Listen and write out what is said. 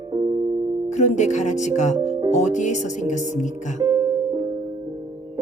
그런데 가라지가 어디에서 생겼습니까?